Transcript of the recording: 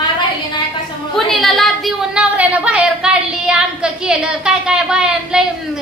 राहिली नाही कशामुळे. कुणीला लाथ देऊन नवऱ्यानं बाहेर काढली, आमक केलं, काय काय बायांना.